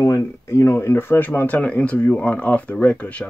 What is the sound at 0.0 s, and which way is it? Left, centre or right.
Speech, left.